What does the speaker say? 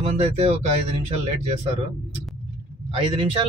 మంది అయితే ఒక 5 నిమిషాలు లేట్ చేస్తారు. 5 నిమిషాలు.